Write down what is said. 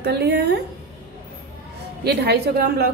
कर लिया है। ये 250 ग्राम।